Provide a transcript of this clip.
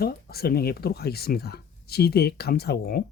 설명해 보도록 하겠습니다. 지대 감사하고.